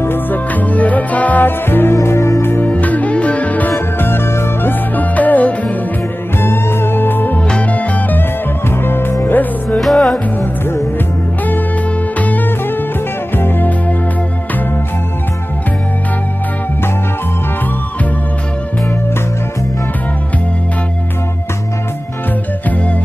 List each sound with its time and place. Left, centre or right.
0.0 s music: left
2.0 s music: left
2.6 s music: left
4.0 s music: left
4.9 s music: left
6.4 s music: left
7.4 s music: left
8.6 s music: left
9.8 s music: centre
12.2 s music: left